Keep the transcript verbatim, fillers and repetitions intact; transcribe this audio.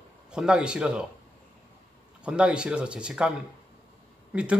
혼나기 싫어서 혼나기 싫어서 죄책감이.